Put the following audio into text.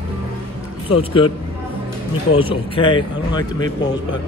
So it's good. Meatballs okay. I don't like the meatballs, but